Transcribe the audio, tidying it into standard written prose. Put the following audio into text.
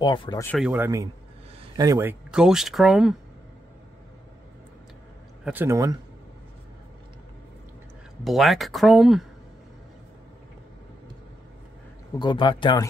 Offered. I'll show you what I mean. Anyway, Ghost Chrome. That's a new one. Black Chrome. We'll go back down.